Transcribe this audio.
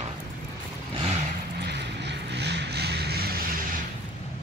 (no speech)